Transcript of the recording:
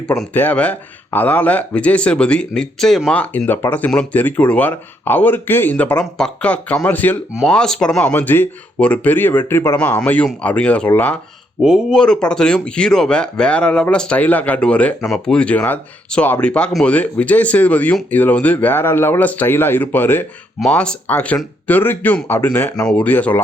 படம் தேவை. அதால் விஜய் சேதுபதி நிச்சயமாக இந்த படத்தின் மூலம் தெருக்கி விடுவார். அவருக்கு இந்த படம் பக்கா கமர்ஷியல் மாஸ் படமாக அமைஞ்சு ஒரு பெரிய வெற்றி படமாக அமையும் அப்படிங்கிறத சொல்லலாம். ஒவ்வொரு படத்துலையும் ஹீரோவை வேற லெவலில் ஸ்டைலாக காட்டுவார் நம்ம பூரி ஜெகநாத். ஸோ அப்படி பார்க்கும்போது விஜய் சேதுபதியும் இதில் வந்து வேற லெவலில் ஸ்டைலாக இருப்பார். மாஸ் ஆக்ஷன் தெறிக்கும் அப்படின்னு நம்ம உறுதியாக சொல்லலாம்.